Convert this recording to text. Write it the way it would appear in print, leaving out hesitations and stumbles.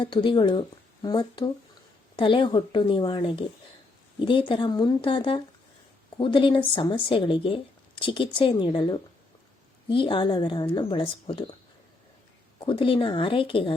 ತುದಿಗಳು ಮತ್ತು ತಲೆ ಹೊಟ್ಟು ನಿವಾರಣೆಗೆ, ಇದೇ ಥರ ಮುಂತಾದ ಕೂದಲಿನ ಸಮಸ್ಯೆಗಳಿಗೆ ಚಿಕಿತ್ಸೆ ನೀಡಲು ಈ ಆಲೋವೆರಾವನ್ನು ಬಳಸ್ಬೋದು. ಕೂದಲಿನ ಆರೈಕೆಗಾಗಿ.